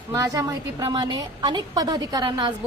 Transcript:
माझ्या माहितीप्रमाणे अनेक पदाधिकाऱ्यांना आज.